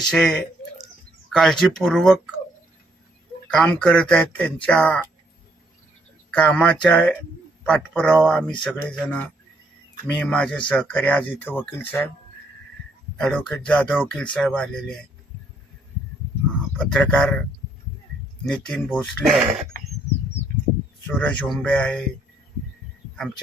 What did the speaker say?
अतिशय काळजीपूर्वक काम करत आहेत. त्यांच्या कामाच्या पाठपुरावा आम्ही सगळेजण, मी, माझे सहकारी, आज इथं वकील साहेब, ॲडव्होकेट जाधव वकील साहेब आलेले आहेत, पत्रकार नितीन भोसले आहेत, सूरज होंबे आहे आमचे.